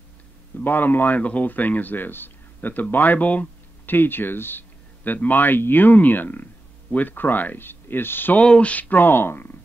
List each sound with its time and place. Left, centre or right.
0.7 s speech: left
8.4 s speech: left